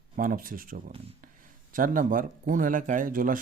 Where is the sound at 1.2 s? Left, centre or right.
Right.